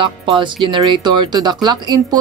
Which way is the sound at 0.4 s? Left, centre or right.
Centre.